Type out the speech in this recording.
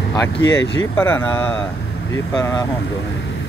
Aqui é Ji-Paraná, Ji-Paraná, Rondônia.